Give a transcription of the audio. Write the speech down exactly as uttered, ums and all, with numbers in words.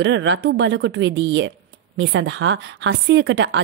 රතු බලකොටුවේදීය. මේ සඳහා හස්සියකට.